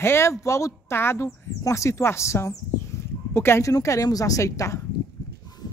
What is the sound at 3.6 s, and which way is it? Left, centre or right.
A woman's voice, left.